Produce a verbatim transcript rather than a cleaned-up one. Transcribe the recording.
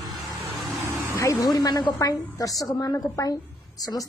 ଭାଇ ଭଉଣୀମାନଙ୍କ ପାଇଁ, ଦର୍ଶକମାନଙ୍କ ପାଇଁ, ସମସ୍ତ।